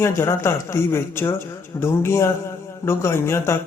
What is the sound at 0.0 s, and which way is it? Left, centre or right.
A man's voice, left.